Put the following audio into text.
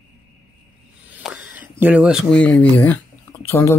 Yo le voy a subir el video, ¿eh? Son dos.